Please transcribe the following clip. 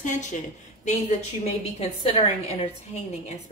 Attention, things that you may be considering entertaining and